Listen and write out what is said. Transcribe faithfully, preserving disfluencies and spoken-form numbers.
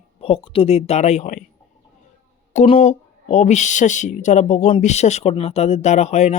ভক্তদের দ্বারাই হয়। কোনো অবিশ্বাসী, যারা ভগবান বিশ্বাস করে না, তাদের দ্বারা হয় না।